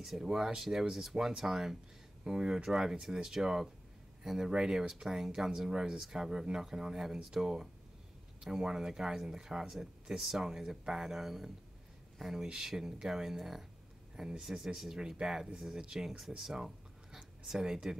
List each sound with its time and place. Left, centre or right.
0.0 s speech: centre
2.2 s speech: centre